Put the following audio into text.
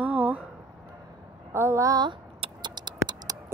Olá.